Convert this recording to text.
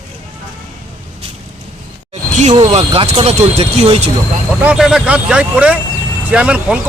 কি গাছ কাটা চলছে, কি হয়েছিল? হঠাৎ একটা গাছ যাই পড়ে, চেয়ারম্যান ফোন।